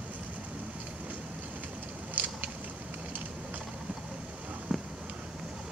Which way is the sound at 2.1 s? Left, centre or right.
Right.